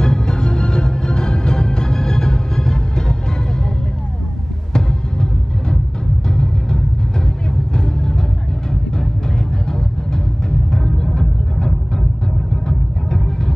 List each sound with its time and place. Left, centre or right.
0.0 s music: left
4.7 s music: left
9.7 s music: left